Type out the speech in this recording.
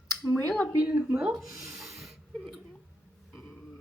Мила, пілінг мила.